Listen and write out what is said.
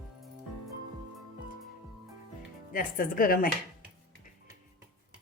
जास्तच गरम आहे.